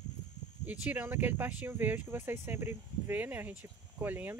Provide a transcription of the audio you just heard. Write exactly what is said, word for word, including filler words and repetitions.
E tirando aquele pastinho verde que vocês sempre vê, né? A gente colhendo.